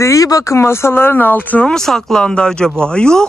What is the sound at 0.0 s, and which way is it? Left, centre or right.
Speech, left.